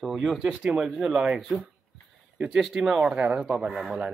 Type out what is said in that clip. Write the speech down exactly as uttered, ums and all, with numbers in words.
So यो chesty मैले जुन चाहिँ लगाएको छु, यो चेस्टीमा अड्काएर चाहिँ तपाईँहरूलाई म लाने।